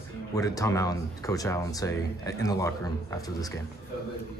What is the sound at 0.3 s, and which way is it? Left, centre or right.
Speech, centre.